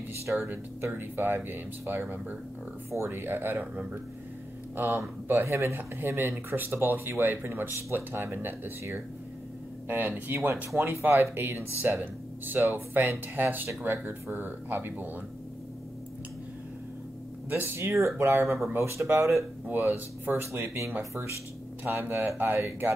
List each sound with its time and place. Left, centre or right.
0.3 s speech: right
2.9 s speech: right
5.4 s speech: right
9.8 s speech: right
17.5 s speech: right
19.7 s speech: right
21.0 s speech: right
21.8 s speech: right